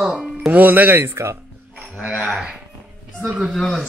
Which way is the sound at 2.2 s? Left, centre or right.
Centre.